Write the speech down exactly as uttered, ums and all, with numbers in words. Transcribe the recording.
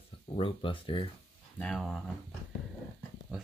Rope Buster. Now, um, let's